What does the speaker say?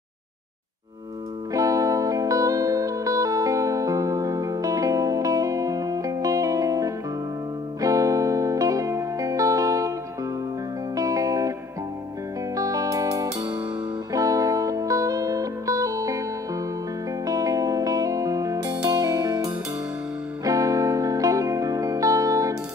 (no speech)